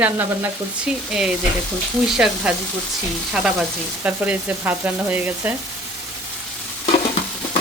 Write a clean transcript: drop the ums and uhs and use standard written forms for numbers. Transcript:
রান্না বান্না করছি। এই যে দেখুন পুঁই শাক ভাজি করছি, সাদা ভাজি। তারপরে এই যে ভাত রান্না হয়ে গেছে।